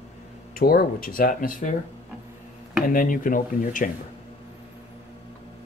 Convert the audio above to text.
Torr, which is atmosphere, and then you can open your chamber.